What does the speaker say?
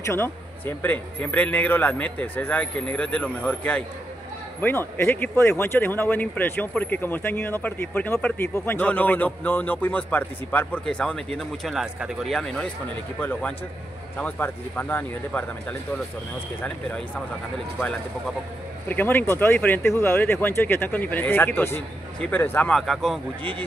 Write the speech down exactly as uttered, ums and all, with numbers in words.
¿No? Siempre, siempre el negro las mete. Usted sabe que el negro es de lo mejor que hay. Bueno, ese equipo de Juancho dejó una buena impresión porque como este año no participó, ¿por qué no participó Juancho? No, no, no, no, no pudimos participar porque estamos metiendo mucho en las categorías menores con el equipo de los Juanchos. Estamos participando a nivel departamental en todos los torneos que salen, pero ahí estamos sacando el equipo adelante poco a poco. Porque hemos encontrado diferentes jugadores de Juanchos que están con diferentes equipos. Exacto, Sí, sí, pero estamos acá con Guyigi.